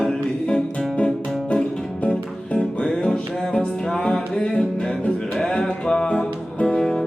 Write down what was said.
Ми вже в астралі, не треба.